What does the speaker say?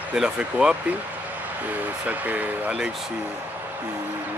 De la FECOAPI, ya que Alexi y